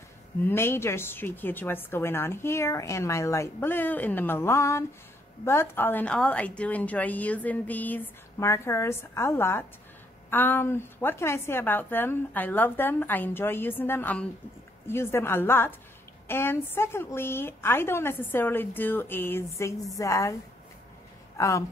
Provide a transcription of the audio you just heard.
Major streakage, what's going on here, and my light blue in the Milan. But all in all, I do enjoy using these markers a lot. What can I say about them? I love them. I enjoy using them. I use them a lot. And secondly, I don't necessarily do a zigzag.